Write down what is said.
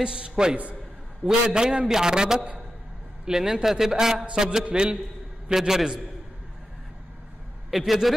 مش كويس، ودايما بيعرضك لأن انت تبقى subject لل plagiarism. ال plagiarism.